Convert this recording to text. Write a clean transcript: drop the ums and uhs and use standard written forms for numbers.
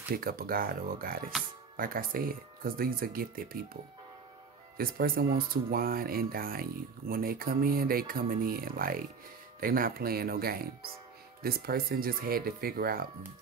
Pick up a god or a goddess. Like I said, because these are gifted people. This person wants to wine and dine you. When they come in, they coming in. Like, they not playing no games. This person just had to figure out.